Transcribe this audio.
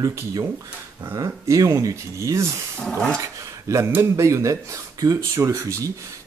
Le quillon, hein, et on utilise donc la même baïonnette que sur le fusil.